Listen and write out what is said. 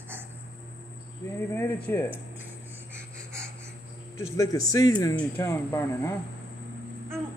You ain't even ate it yet. Just lick the seasoning in your tongue burning, huh?